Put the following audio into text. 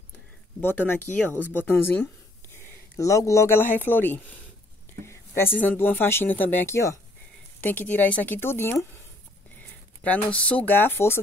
Botando aqui, ó, os botãozinhos. Logo, logo ela vai florir. Precisando de uma faxina também aqui, ó. Tem que tirar isso aqui tudinho pra não sugar a força.